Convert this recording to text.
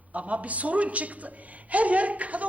Ama bir sorun çıktı. Her yer kan.